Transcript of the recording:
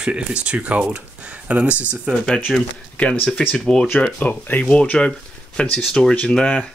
If it's too cold. And then this is the third bedroom. Again, it's a fitted wardrobe, oh, a wardrobe, plenty of storage in there.